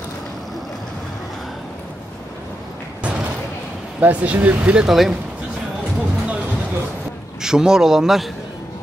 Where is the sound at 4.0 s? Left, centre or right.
Right; by 5.1 s centre.